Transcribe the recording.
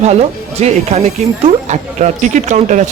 ভালো যে এখানে কিন্তু একটা টিকিট কাউন্টার আছে।